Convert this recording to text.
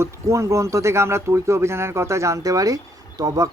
কোন গ্রন্থ থেকে আমরা তুর্কি অভিযানের কথা জানতে পারি?